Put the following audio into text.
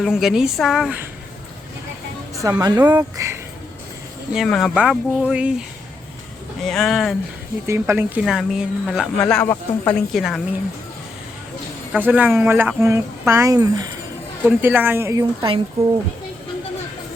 Longganisa, sa manok, yan, mga baboy. Ayan, dito yung palengke namin. Malawak tong palengke namin. Kaso lang wala akong time. Kunti lang yung time ko.